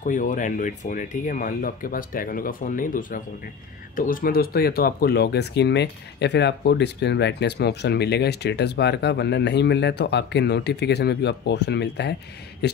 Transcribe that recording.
कोई और Android phone है, ठीक है, मान लो आपके पास टेक्नो का फ़ोन नहीं, दूसरा फ़ोन है, तो उसमें दोस्तों या तो आपको लॉक स्क्रीन में या फिर आपको डिस्प्ले ब्राइटनेस में ऑप्शन मिलेगा स्टेटस बार का, वरना नहीं मिल रहा है तो आपके नोटिफिकेशन में भी आपको ऑप्शन मिलता है।